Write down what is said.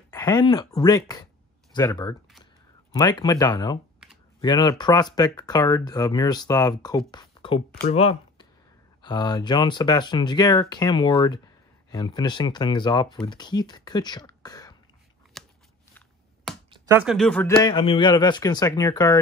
Henrik Zetterberg, Mike Modano. We got another prospect card of Miroslav Kopriva, John Sebastian Giguere, Cam Ward, and finishing things off with Keith Tkachuk. So that's going to do it for today. I mean, we got a Ovechkin second-year card.